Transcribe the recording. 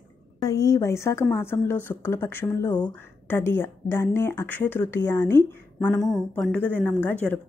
ఈ వైశాఖ మాసంలో శుక్లపక్షంలో తదియ, దాన్నే అక్షయ తృతీయ అని మనము పండుగ దినంగా జరుపుకుంటాం.